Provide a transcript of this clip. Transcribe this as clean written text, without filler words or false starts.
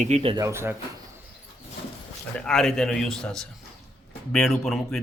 Kit જ આવશે આખી અને આ રીતે એનો યુઝ થશે. બેડ ઉપર મૂકી.